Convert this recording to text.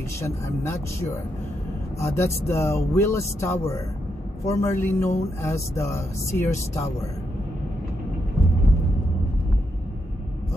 I'm not sure. That's the Willis Tower, formerly known as the Sears Tower.